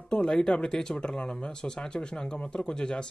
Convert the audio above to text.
மட்டும் லைட்டாக அப்படியே தேய்ச்சி விட்டுறலாம் நம்ம. ஸோ சேச்சுரேஷன் அங்கே மாத்திரம் கொஞ்சம் ஜாஸ்தி.